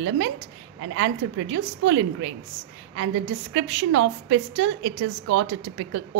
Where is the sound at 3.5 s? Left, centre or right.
Right.